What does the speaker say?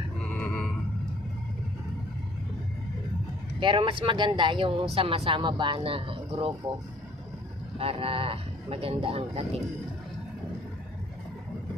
Pero mas maganda yung sama-sama ba na grupo para maganda ang dating.